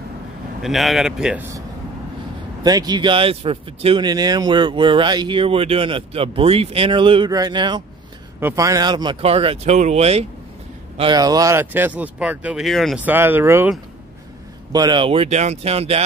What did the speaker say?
And now I gotta piss. Thank you guys for tuning in. We're right here. We're doing a brief interlude right now. We'll find out if my car got towed away. I got a lot of Teslas parked over here on the side of the road. But we're downtown Dallas.